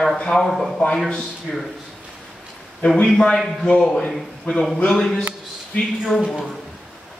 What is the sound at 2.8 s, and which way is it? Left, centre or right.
A man's voice, centre.